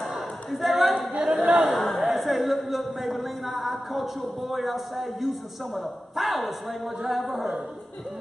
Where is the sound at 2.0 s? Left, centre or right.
Centre.